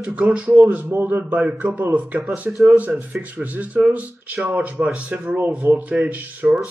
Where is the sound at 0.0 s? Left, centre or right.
Centre.